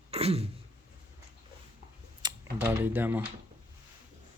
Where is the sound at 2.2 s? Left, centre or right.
Centre.